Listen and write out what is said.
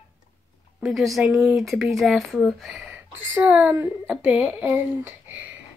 Because they need to be there for just a bit, and.